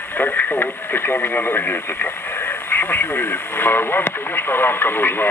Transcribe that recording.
Так что вот такая у меня энергетика. Что ж, Юрий, вам, конечно, рамка нужна.